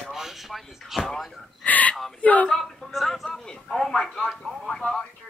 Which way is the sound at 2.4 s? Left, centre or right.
Centre.